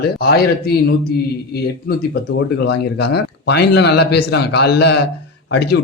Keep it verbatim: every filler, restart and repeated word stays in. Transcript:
ஆயிரத்தி நூற்றி எட்நூற்றி பத்து ஓட்டுகள் வாங்கியிருக்காங்க. பாயிண்ட்ல நல்லா பேசுகிறாங்க. காலைல அடிச்சு.